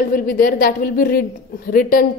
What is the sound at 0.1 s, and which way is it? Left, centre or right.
A woman's voice, left.